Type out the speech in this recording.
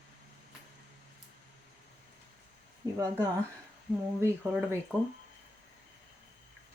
ಇವಾಗ ಮೂವಿಗೆ ಹೊರಡಬೇಕು.